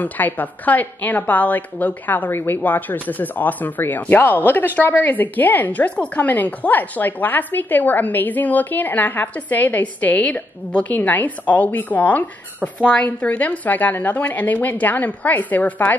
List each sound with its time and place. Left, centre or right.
0.0 s a woman's voice: left